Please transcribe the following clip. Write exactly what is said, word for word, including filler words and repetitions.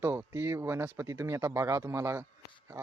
तो ती वनस्पती तुम्ही आता बघा, तुम्हाला.